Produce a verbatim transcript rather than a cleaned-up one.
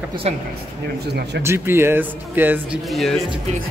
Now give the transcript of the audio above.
Piosenka jest, nie wiem, czy znacie. G P S, P S, G P S, G P S.